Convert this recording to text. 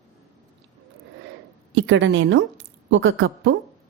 ఇక్కడ నేను ఒక కప్పు